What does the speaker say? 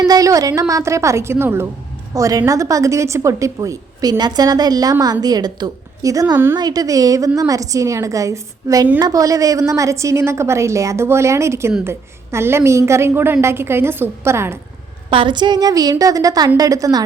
എന്തായാലും ഒരെണ്ണം മാത്രമേ പറിക്കുന്നുള്ളൂ. ഒരെണ്ണം അത് പകുതി വെച്ച് പൊട്ടിപ്പോയി. പിന്നെ അച്ഛൻ അതെല്ലാം മാന്തിയെടുത്തു. ഇത് നന്നായിട്ട് വേവുന്ന മരച്ചീനിയാണ് ഗൈസ്. വെണ്ണ പോലെ വേവുന്ന മരച്ചീനി എന്നൊക്കെ പറയില്ലേ, അതുപോലെയാണ് ഇരിക്കുന്നത്. നല്ല മീൻകറിയും കൂടെ ഉണ്ടാക്കി കഴിഞ്ഞാൽ സൂപ്പറാണ്. പറിച്ചു കഴിഞ്ഞാൽ വീണ്ടും അതിന്റെ തണ്ടെടുത്ത്.